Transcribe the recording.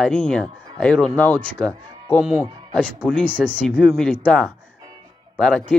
Marinha, Aeronáutica, como as polícias civil e militar, para que